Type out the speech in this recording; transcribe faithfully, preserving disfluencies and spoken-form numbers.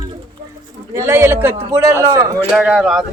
ఇలా ఇలా కత్తిపూడల్లో. రాదు.